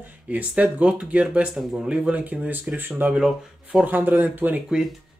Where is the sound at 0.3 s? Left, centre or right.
Right.